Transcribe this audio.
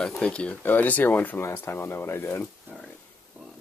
Thank you. If I just hear one from last time, I'll know what I did. All right. Hold on.